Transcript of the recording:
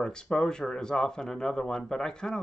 Exposure is often another one, but I kind of